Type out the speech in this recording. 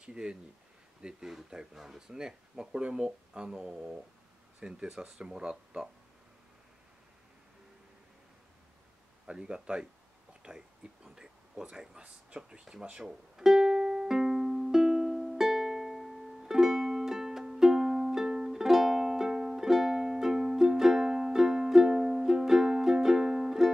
綺麗に出ているタイプなんですね。これも、選定させてもらったありがたい個体1本でございます。ちょっと弾きましょう。